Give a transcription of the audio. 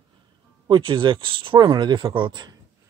which is extremely difficult.